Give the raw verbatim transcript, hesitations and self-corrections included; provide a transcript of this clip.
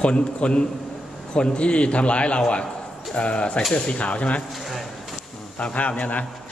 คนคน คนที่ทำร้ายเราอ่ะ ใส่เสื้อสีขาวใช่ไหม ใช่ ตามภาพเนี้ยนะ